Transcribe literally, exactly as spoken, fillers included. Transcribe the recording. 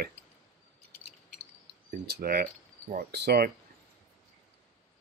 Into there, like so.